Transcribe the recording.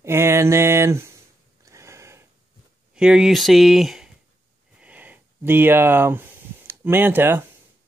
And then here you see the Manta.